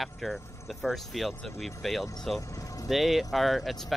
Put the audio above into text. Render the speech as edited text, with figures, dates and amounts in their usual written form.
After the first fields that we've baled. So they are